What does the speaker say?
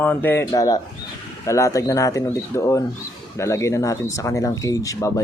Konti, lalatag na natin ulit doon. Lalagay na natin sa kanilang cage. Bye.